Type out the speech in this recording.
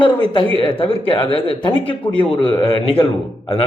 உணர்வை தவிர்க்க, அதாவது தணிக்கக்கூடிய ஒரு நிகழ்வு. அதனால.